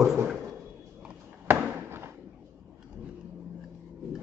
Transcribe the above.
4.